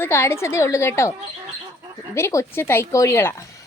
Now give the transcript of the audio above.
കാണിച്ചതേ ഉള്ളൂ കേട്ടോ. ഇവർ കൊച്ചു തൈക്കോഴികളാണ്.